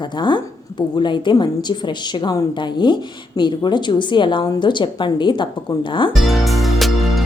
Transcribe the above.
కదా, పువ్వులు అయితే మంచి ఫ్రెష్గా ఉంటాయి. మీరు కూడా చూసి ఎలా ఉందో చెప్పండి తప్పకుండా.